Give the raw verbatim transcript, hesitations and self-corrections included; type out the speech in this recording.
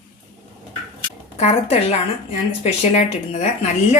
കറുത്ത എള്ളാണ് ഞാൻ സ്പെഷ്യലായിട്ട് ഇടുന്നത്. നല്ല.